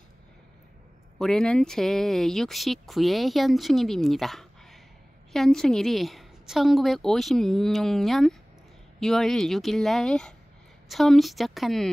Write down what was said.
올해는 제69회 현충일입니다. 현충일이 1956년 6월 6일 날 처음 시작한